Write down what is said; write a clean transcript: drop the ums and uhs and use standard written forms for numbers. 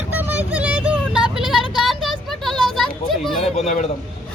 అర్థమైతలేదు. నా పిల్లగాడు గాంధీ హాస్పిటల్లో ఇళ్ళనే బొంద పెడదాం.